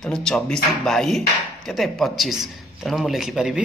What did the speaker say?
ତେଣୁ 24 ବାଇ କେତେ? 25। ତେଣୁ ମୁଁ ଲେଖିପାରିବି।